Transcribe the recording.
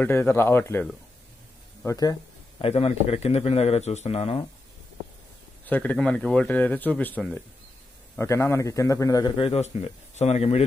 Voltage అయితే రావట్లేదు. Okay, అయితే మనకి ఇక్కడ కింద పిన్ దగ్గర చూస్తున్నాను. సో ఇక్కడికి మనకి వోల్టేజ్ అయితే చూపిస్తుంది. ఓకేనా, మనకి కింద పిన్ దగ్గరకు అయితే వస్తుంది. సో మనకి మిడిల్